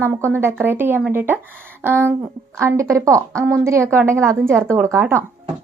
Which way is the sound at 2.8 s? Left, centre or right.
Right.